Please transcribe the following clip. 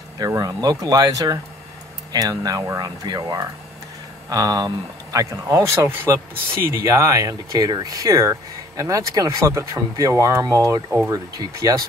There we're on localizer, and now we're on VOR. I can also flip the CDI indicator here, and that's going to flip it from VOR mode over to GPS.